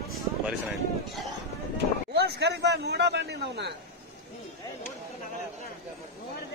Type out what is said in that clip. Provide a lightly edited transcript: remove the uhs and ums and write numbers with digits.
ಭಾರಿ ಚೆನ್ನಾಗಿದೆ. ನೋಡ ಬನ್ನಿ ನಾವ್ನ.